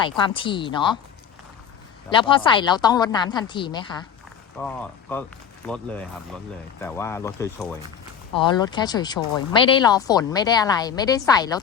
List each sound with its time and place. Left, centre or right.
0.0 s speech: centre
2.0 s speech: centre